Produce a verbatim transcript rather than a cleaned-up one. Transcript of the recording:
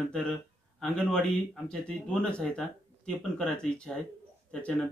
नंतर अंगणवाडी आमच्या ते दोनच आहेत, ते पण करायची इच्छा आहे. त्याच्यानंतर.